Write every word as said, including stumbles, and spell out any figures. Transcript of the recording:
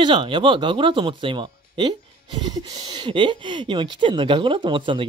じゃん。やば、ガゴラと思ってた今。ええ、今来てんのガゴラと思ってたんだけど。